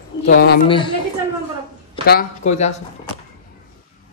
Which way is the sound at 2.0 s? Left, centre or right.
Left.